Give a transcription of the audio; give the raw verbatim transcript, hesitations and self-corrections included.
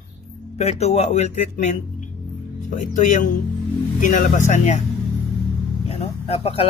Pertua oil treatment. So ito yung kinalabasan niya. Yan, no? Napakala